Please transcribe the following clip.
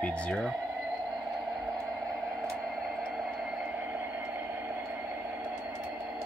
Speed 0.